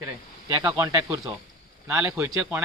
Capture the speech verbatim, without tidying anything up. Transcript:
तेका कॉन्टेक्ट करचो, नाजाल्यार खंयचे कोणा.